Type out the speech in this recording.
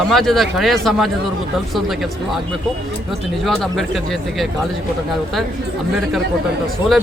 ಸಮಾಜದ ಕಡೆಯ ಸಮಾಜದವರೆಗೂ ತಲುಪಿಸುವಂಥ ಕೆಲಸಗಳು ಆಗಬೇಕು. ಇವತ್ತು ನಿಜವಾದ ಅಂಬೇಡ್ಕರ್ ಜಯಂತಿಗೆ ಕಾಲೇಜು ಕೊಟ್ಟಂಗಾಗುತ್ತೆ. ಅಂಬೇಡ್ಕರ್ ಕೊಟ್ಟಂಥ ಸೌಲಭ್ಯ.